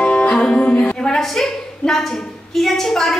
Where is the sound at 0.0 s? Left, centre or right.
Centre.